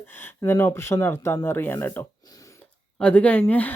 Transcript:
ഇന്നെ ഓപ്പറേഷൻ നടത്താമെന്ന് അറിയാൻ കേട്ടോ. അത് കഴിഞ്ഞ്.